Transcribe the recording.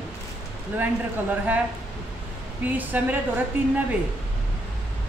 Lavender colour है, piece है मेरे धोरे तीन बे।